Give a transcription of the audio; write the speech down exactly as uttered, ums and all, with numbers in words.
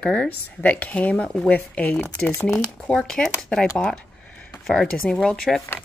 That came with a Disney core kit that I bought for our Disney World trip.